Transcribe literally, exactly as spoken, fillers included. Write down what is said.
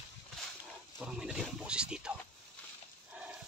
Parang may narinig boses dito.